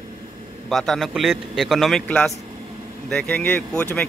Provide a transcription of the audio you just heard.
वातानुकूलित economic class देखेंगे coach में।